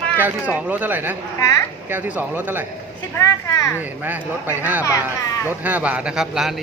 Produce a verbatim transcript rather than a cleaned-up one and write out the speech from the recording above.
แก้วที่สองลดเท่าไหร่นะ คะ แก้วที่สองลดเท่าไหร่ สิบห้าค่ะ นี่เห็นไหมลดไป ห้า บาท ลด ห้า บาทนะครับร้านนี้.